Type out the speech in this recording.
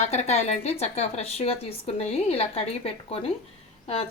కాకరకాయలండి చక్కగా ఫ్రెష్గా తీసుకున్నాయి. ఇలా కడిగి పెట్టుకొని.